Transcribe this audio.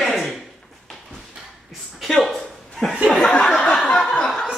It's kilt.